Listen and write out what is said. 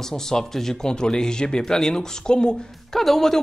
São softwares de controle RGB para Linux, como cada uma tem um